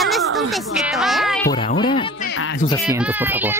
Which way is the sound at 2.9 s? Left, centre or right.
Centre.